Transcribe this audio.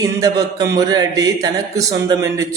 இந்த பக்கம் ஒரு அடி தனக்கு சொந்தம் என்று.